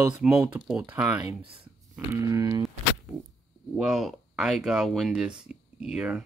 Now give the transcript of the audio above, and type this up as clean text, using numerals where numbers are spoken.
Multiple times. Well, I gotta win this year.